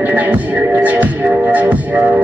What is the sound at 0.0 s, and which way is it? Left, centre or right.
Music, right.